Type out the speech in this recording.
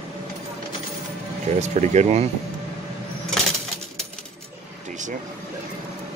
Okay, that's a pretty good one. Decent.